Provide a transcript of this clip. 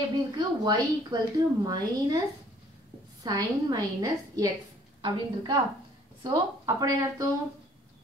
எப்படி இருக்கு? Y equal to minus sin minus x அப்படின்னு இருக்கா? ஸோ அப்படி என்ன அர்த்தம்?